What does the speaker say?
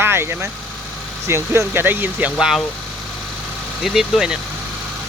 ได้ใช่ไหม เสียงเครื่องจะได้ยินเสียงวาล์ว นิดๆด้วยเนี่ย